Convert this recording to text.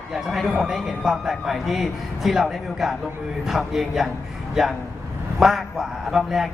อยากจะให้ทุกคนได้เห็นความแปลกใหม่ที่เราได้มีโอกาสลงมือทำเองอย่างมากกว่าอัลบั้มแรก